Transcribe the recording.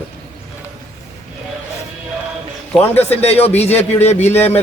കോൺഗ്രസിന്റെയോ BJPയുടെയോ.